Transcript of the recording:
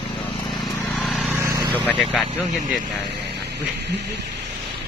ไปชมบรรยากาศช่วงเย็นๆนะ